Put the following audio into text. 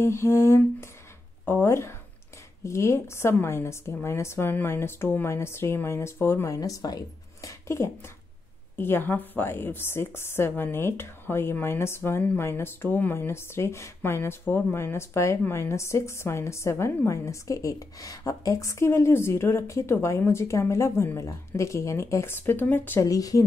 हैं और ये सब माइनस के, -1 -2 -3 -4 -5, ठीक है। यहाँ 5 6 7 8 और ये -1 -2 -3 -4 -5 -6 -7 -8। अब x की वैल्यू 0 रखी तो y मुझे क्या मिला, 1 मिला। देखिए यानी x पे तो मैं चली ही।